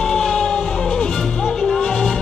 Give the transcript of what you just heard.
Mr. Crocodile!